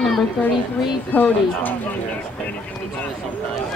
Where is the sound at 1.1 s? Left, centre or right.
Left.